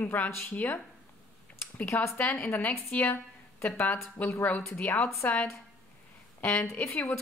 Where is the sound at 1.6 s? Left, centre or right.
Left.